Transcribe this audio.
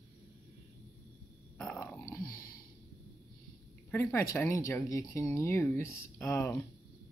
Pretty much any jug you can use.